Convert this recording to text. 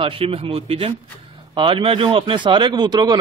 Hashim Mahmood pigeon. आज मैं जो हूँ अपने सारे कबूतरों को।